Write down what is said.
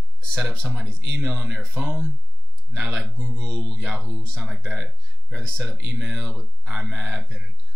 Set up somebody's email on their phone, not like Google, Yahoo, something like that. You have to set up email with IMAP and